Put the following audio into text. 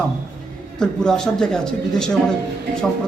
ত্রিপুরা সব জায়গায় আছে, বিদেশে আমাদের সম্প্রদায়।